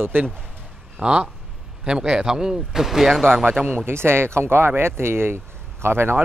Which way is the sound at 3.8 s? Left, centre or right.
Right.